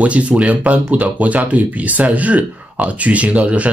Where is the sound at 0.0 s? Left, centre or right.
Right.